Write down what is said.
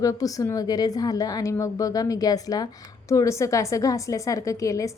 सगळं पुसून वगैरे झालं आणि मग बघा मी गॅसला थोडंसं का असं घासल्यासारखं केलं.